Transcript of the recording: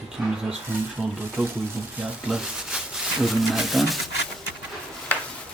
Bize sunmuş olduğu çok uygun fiyatlı ürünlerden.